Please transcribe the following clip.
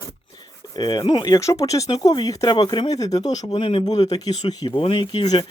Ну, якщо по чесникові, їх треба кремити для того, щоб вони не були такі сухі, бо вони які вже.